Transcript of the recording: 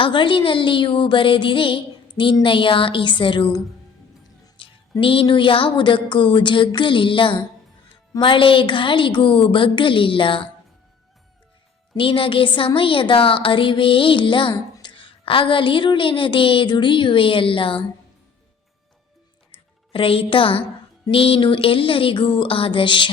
ಅಗಳಿನಲ್ಲಿಯೂ ಬರೆದಿದೆ ನಿನ್ನಯ ಹೆಸರು. ನೀನು ಯಾವುದಕ್ಕೂ ಜಗ್ಗಲಿಲ್ಲ, ಮಳೆ ಗಾಳಿಗೂ ಬಗ್ಗಲಿಲ್ಲ. ನಿನಗೆ ಸಮಯದ ಅರಿವೇ ಇಲ್ಲ, ಹಗಲಿರುಳೆನದೇ ದುಡಿಯುವೆಯಲ್ಲ. ರೈತ, ನೀನು ಎಲ್ಲರಿಗೂ ಆದರ್ಶ.